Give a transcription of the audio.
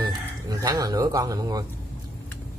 Mình thắng là nửa con này mọi người.